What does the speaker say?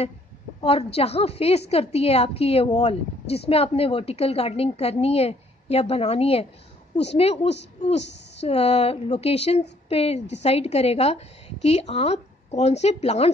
और जहाँ फेस करती है आपकी ये वॉल जिसमें आपने वर्टिकल गार्डनिंग करनी है या बनानी है, उसमें उस लोकेशन पे डिसाइड करेगा कि आप कौन से प्लांट्स।